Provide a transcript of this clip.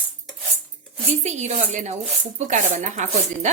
ಬಿಸಿ ಇರುವಾಗಲೇ ನಾವು ಉಪ್ಪು ಖಾರವನ್ನ ಹಾಕೋದ್ರಿಂದ.